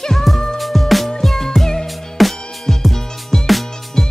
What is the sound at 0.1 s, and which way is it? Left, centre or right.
Music, centre.